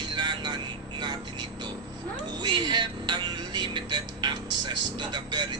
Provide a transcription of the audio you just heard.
Kailangan natin ito. We have unlimited access to the very